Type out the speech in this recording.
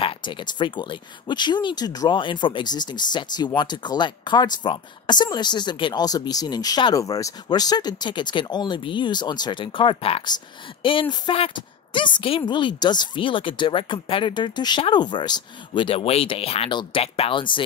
Pack tickets frequently, which you need to draw in from existing sets you want to collect cards from. A similar system can also be seen in Shadowverse, where certain tickets can only be used on certain card packs. In fact, this game really does feel like a direct competitor to Shadowverse, with the way they handle deck balancing.